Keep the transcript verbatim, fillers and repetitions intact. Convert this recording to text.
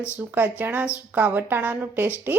સૂકા ચણા, સૂકા વટાણાનું ટેસ્ટી.